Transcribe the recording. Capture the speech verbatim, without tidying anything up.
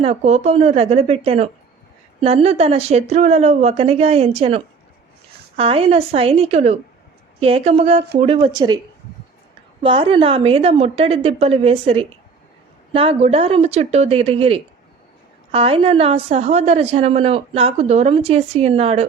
తన కోపమును రగులబెట్టెను, నన్ను తన శత్రువులలో ఒకనిగా ఎంచెను. ఆయన సైనికులు ఏకముగా కూడివచ్చిరి, వారు నా మీద ముట్టడి దిబ్బలు వేసిరి, నా గుడారము చుట్టూ తిరిగిరి. ఆయన నా సహోదర జనమును నాకు దూరము చేసి ఉన్నాడు.